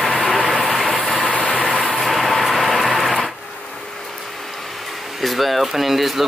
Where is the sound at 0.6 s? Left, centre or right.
Centre.